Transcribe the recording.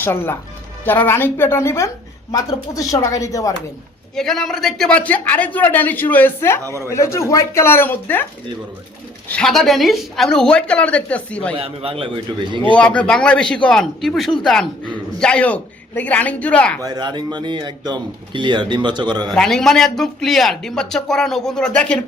মাশাআল্লাহ, যারা রানিং পেটা নেবেন মাত্র 2500 টাকা নিতে পারবেন। এখানে আমরা দেখতে পাচ্ছি আরেক জোড়া ড্যানিশ রয়েছে। হ্যাঁ, বড় ভাই, এটা হচ্ছে হোয়াইট কালারের মধ্যে। জি বড় ভাই। সাদা ড্যানিশ, আমি হোয়াইট কালার দেখতেছি ভাই। আমি বাংলা কই একটু বেশি। ও, আপনি বাংলা বেশি কন, টিপু সুলতান। যাই হোক, এটা কি রানিং জোড়া? ভাই রানিং মানে একদম ক্লিয়ার, ডিম বাচ্চা করা। রানিং মানে একদম ক্লিয়ার, ডিম বাচ্চা করানো। বন্ধুরা দেখেন।